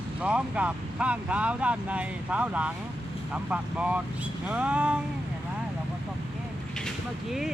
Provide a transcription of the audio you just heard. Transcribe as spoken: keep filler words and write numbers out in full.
พร้อมกับข้างเท้าด้านในเท้าหลังสัมผัสบอลหนึ่งเห็นไหมเราก็ต้องเก้งเมื่อกี้